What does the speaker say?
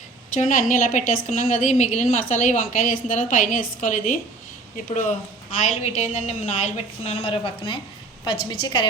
చూడండి, అన్నీ ఇలా పెట్టేసుకున్నాం కదా. ఈ మిగిలిన మసాలా ఈ వంకాయలు వేసిన తర్వాత పైన వేసుకోవాలి. ఇది ఇప్పుడు ఆయిల్ వీటైందండి. నేను ఆయిల్ పెట్టుకున్నాను. మరో పక్కనే పచ్చిమిర్చి, కరివేపాకు.